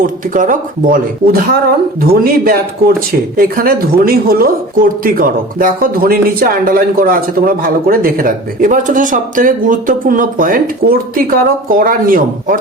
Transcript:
কর্তৃকারক বলে। উদাহরণ, ধোনি ব্যাট করছে, এখানে ধোনি হলো কর্তৃকারক। দেখো ধোনির নিচে আন্ডারলাইন করা আছে, তোমরা ভালো করে দেখে রাখবে। এবার চলেছে সব থেকে গুরুত্বপূর্ণ পয়েন্ট, কর্তৃকারক করার নিয়ম।